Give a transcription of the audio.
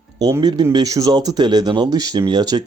11.506 TL'den alış işlemi gerçekleşti.